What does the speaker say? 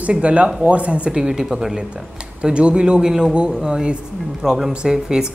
उससे गला और सेंसिटिविटी पकड़ लेता है। तो जो भी लोग इन लोगों इस प्रॉब्लम से फेस।